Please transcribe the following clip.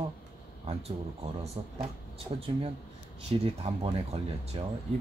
안쪽으로 걸어서 딱 쳐주면 실이 단번에 걸렸죠.